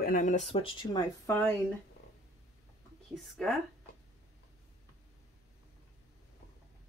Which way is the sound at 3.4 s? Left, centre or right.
Centre.